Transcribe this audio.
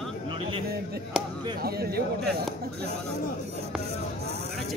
ನೋಡಿ.